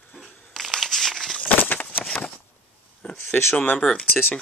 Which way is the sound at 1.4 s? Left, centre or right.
Left.